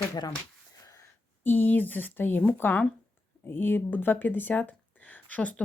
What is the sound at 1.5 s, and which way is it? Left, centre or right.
Speech, left.